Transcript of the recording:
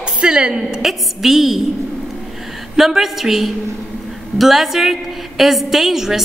Excellent, it's B. Number 3. Blizzard is dangerous.